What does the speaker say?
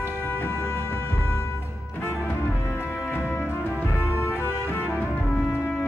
(no speech)